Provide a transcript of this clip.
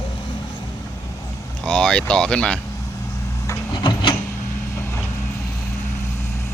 ถอยต่อขึ้นมา